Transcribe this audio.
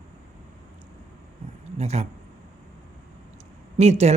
นะครับ มีแต่